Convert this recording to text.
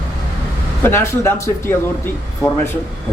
ഇപ്പോൾ National Dam Safety Authority formation.